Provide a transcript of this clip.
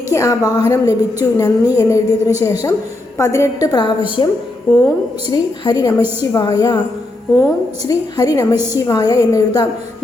എനിക്ക് ആ വാഹനം ലഭിച്ചു, നന്ദി എന്നെഴുതിയതിനു ശേഷം 18 പ്രാവശ്യം ഓം ശ്രീ ഹരി നമഃശിവായ, ഓം ശ്രീ ഹരി നമഃശിവായ എന്നെഴുതാം.